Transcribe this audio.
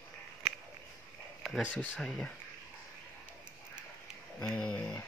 Agak susah ya. Nih.